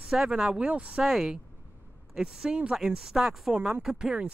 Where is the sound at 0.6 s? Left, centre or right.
Right.